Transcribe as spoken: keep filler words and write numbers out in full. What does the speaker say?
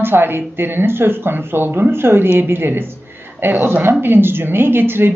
Faaliyetlerinin söz konusu olduğunu söyleyebiliriz. E, o zaman birinci cümleyi getirebiliriz.